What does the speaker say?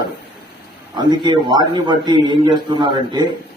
అందుకే వారిని బట్టి ఏం చేస్తున్నారంటే.